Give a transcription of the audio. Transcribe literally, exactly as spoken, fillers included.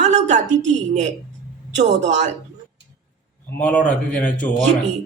လောက်တာတိတိနဲ့ကြော်သွားတယ် အမလောက်တာတိတိနဲ့ကြော်သွားတယ်။ ရစ်ပြီး။